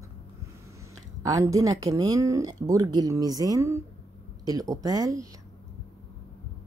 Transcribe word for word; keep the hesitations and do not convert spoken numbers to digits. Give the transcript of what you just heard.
عندنا كمان برج الميزان الأوبال.